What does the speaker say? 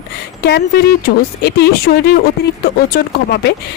Cranberry juice, এটি শরীরের অতিরিক্ত ওজন কমাবে।